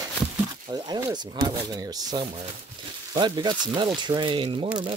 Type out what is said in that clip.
I know there's some Hot Wheels in here somewhere. But we got some Metal Train, more Metal.